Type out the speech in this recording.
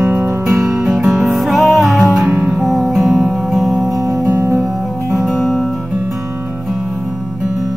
From home.